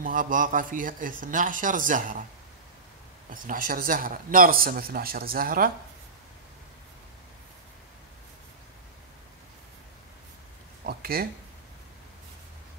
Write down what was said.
باقة فيها 12 زهرة. 12 زهرة، نرسم 12 زهرة. أوكي.